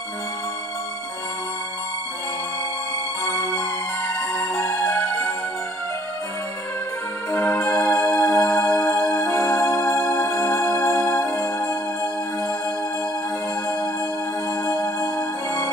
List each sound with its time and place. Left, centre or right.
4.4 s music: centre
7.3 s music: centre
14.7 s music: left